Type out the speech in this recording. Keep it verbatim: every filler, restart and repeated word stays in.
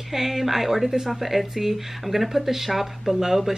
Came. I ordered this off of Etsy. I'm gonna put the shop below, but